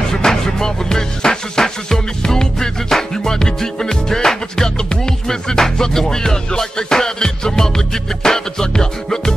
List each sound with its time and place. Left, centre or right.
0.2 s music: centre